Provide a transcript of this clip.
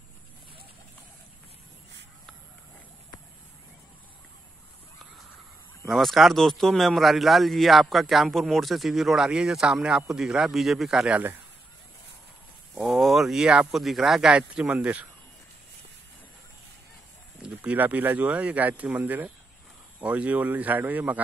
नमस्कार दोस्तों, मैं मुरारी लाल। ये आपका क्यामपुर मोड़ से सीधी रोड आ रही है, जो सामने आपको दिख रहा है बीजेपी कार्यालय, और ये आपको दिख रहा है गायत्री मंदिर। जो पीला पीला जो है ये गायत्री मंदिर है, और ये वाली साइड में ये मकान।